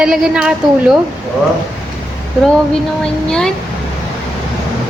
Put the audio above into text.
Talaga nakatulog? Oo. Grabe naman yan.